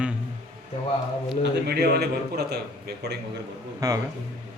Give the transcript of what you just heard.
तेव्हा हा भलं. आता मीडियावाले भरपूर, आता रेकॉर्डिंग वगैरे भरपूर. हो का?